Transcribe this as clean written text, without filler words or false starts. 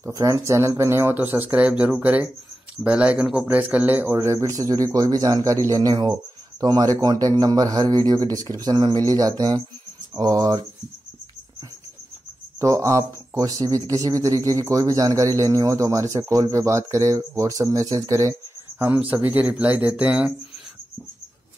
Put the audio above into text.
तो friends, channel पर नए हो तो सब्सक्राइब जरूर करें, बेल आइकन को प्रेस कर ले और रैबिट से जुड़ी कोई भी जानकारी लेनी हो तो हमारे कॉन्टैक्ट नंबर हर वीडियो के डिस्क्रिप्शन में मिल ही जाते हैं। और तो आप किसी भी तरीके की कोई भी जानकारी लेनी हो तो हमारे से कॉल पे बात करें, व्हाट्सएप मैसेज करें, हम सभी के रिप्लाई देते हैं।